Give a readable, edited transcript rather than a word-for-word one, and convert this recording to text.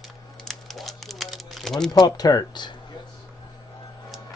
One Pop-Tart.